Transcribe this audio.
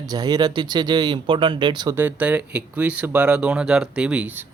जाहिरातीचे जे important dates होते ते 21/12/2023.